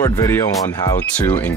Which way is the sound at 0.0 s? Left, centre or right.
Centre.